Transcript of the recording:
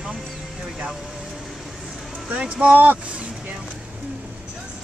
Here we go. Thanks, Mark. Thank you.